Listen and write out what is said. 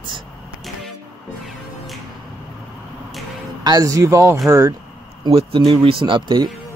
As you've all heard with the new recent update,